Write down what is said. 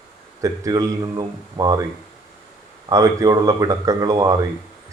തെറ്റുകളിൽ നിന്നും മാറി, ആ വ്യക്തിയോടുള്ള പിണക്കങ്ങൾ മാറി.